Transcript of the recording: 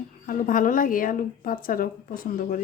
আলু ভালো লাগে, আলু বাচ্চারাও খুব পছন্দ করে।